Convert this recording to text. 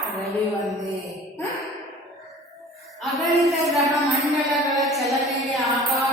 ರವಿ ಒಂದೇ. ಅಗಣಿತ ಗ್ರಹ ಮಂಡಲಗಳ ಚಲನೆಗೆ.